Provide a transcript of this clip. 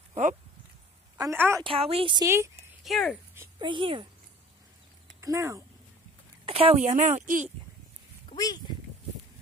Oh, I'm out, Cowie. See? Here. Right here. I'm out. Cowie, I'm out. Eat. Go eat.